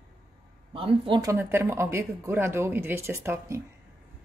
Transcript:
Mam włączony termoobieg góra-dół i 200 stopni.